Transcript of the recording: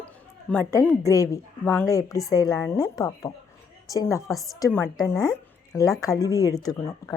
Mutton gravy வாங்க எப்படி செய்யலான்னு பார்ப்போம். சரிங்களா? ஃபஸ்ட்டு மட்டனை நல்லா கழுவி எடுத்துக்கணும்.